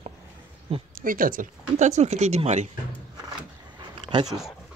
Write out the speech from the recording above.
Uitați-l, uitați-l cât e de mare. Hai sus.